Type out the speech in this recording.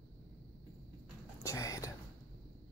Jade.